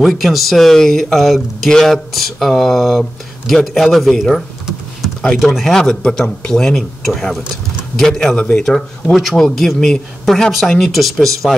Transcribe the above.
We can say get elevator. I don't have it, but I'm planning to have it. Get elevator, which will give me, perhaps I need to specify.